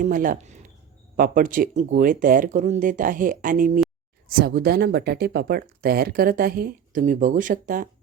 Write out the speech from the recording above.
मला पापडचे गोळे तयार करून देत आहे आणि मी साबुदाणा बटाटे पापड तयार करत आहे. तुम्ही बघू शकता.